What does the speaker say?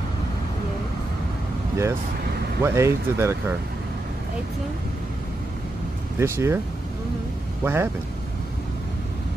Yes. Yes. What age did that occur? 18. This year? Mm-hmm. What happened?